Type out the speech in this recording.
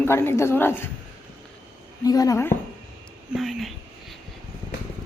काढून एकदा जोरात निघाला का? नाही नाही.